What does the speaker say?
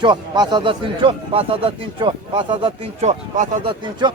5300, 5300, 5300, 5300।